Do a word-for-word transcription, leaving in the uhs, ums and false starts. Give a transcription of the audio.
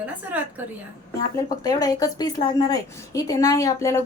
सुरुवात करूया. आणि आपल्याला फक्त एवढा एकच पीस लागणार आहे. इथे नाही आपल्याला.